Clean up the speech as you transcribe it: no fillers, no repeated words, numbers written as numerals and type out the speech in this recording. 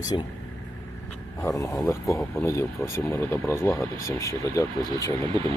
Всім гарного, легкого понеділка, всім миру, добра, злагоди, всім щиро дякую, звичайно, будемо.